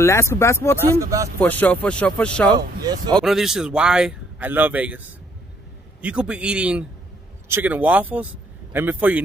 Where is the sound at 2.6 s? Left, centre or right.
Centre.